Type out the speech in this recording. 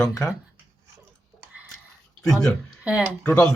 সংখ্যা তিনজন। হ্যাঁ, টোটাল।